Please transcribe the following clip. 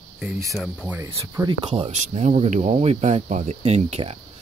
87.8, so pretty close. Now we're going to do all the way back by the end cap.